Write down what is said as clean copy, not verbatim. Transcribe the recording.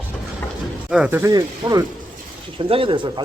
네, 대표님 오늘 현장에 대해서.